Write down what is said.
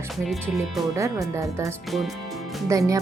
Kashmiri chilli powder, ಒಂದು ಅರ್ಧ spoon ಧನಿಯಾ.